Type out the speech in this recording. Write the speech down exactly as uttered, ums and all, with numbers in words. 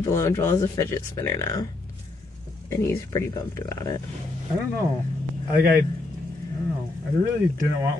Balloon Joel is a fidget spinner now, and he's pretty pumped about it. I don't know. Like I, I don't know. I really didn't want.